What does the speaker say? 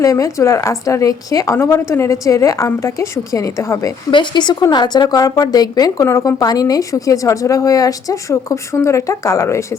ফ্লেমে চুলার আঁচটা রেখে অনবরত নেড়ে চেড়ে আমটাকে শুকিয়ে নিতে হবে। বেশ কিছুক্ষণ নাড়াচাড়া করার পর দেখবেন কোনো রকম পানি নেই, শুকিয়ে ঝরঝরা হয়ে আসছে, খুব সুন্দর একটা কালারও এসেছে।